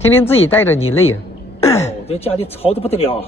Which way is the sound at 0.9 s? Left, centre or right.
Left.